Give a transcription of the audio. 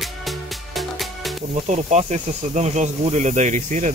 Următorul pas este să dăm jos gurile de aerisire.